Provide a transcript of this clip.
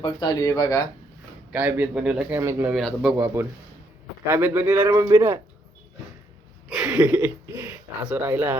पग चालू आहे बघा. काय बेत बनवलं काय माहित मम्मी, आता बघू आपण काय बेत बनवलं रे मम्मी ना. असं राहिला.